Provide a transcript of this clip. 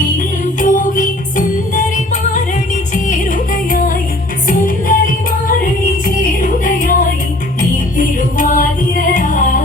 തൂകി സുന്ദരി മാരണി ചേരുകയായി, സുന്ദരി മാരണി ചേരുകയായി ഈ തിരുവാതിര.